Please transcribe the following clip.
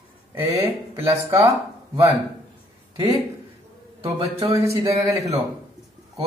a plus का 1। ठीक, तो बच्चों इसे सीधे करके लिख लो।